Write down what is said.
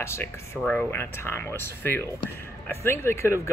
Classic throw and a timeless feel. I think they could have